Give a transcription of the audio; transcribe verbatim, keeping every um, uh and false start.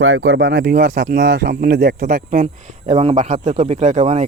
ক্রয় করবা না ভিউয়ার্স, আপনারা সম্পূর্ণ দেখতে থাকবেন এবং বাসার থেকেও বিক্রয় করবেন।